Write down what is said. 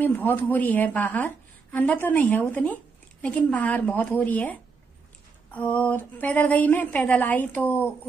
बहुत हो रही है बाहर, अंदर तो नहीं है उतनी, लेकिन बाहर बहुत हो रही है। और पैदल गई मैं, पैदल आई तो।